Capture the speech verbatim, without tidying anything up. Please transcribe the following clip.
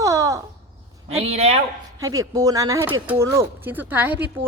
ไม่มีแล้ว ให้เปียกปูนอันนั้นให้เปียกปูนลูก ชิ้นสุดท้ายให้พี่ปูน